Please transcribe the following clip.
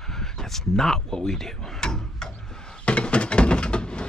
That's not what we do.